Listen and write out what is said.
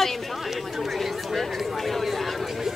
Same time.